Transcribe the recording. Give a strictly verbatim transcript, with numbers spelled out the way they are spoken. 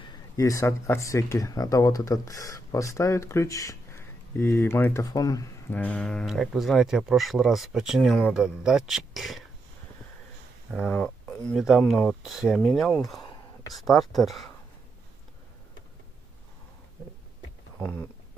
Есть отсеки. Надо вот этот поставить ключ и магнитофон. Как вы знаете, я в прошлый раз починил этот датчик. Недавно вот я менял стартер. Он.